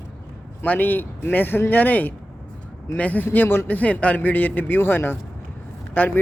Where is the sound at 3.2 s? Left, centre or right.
Left.